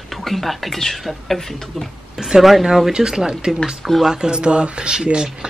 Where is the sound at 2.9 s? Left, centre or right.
Right.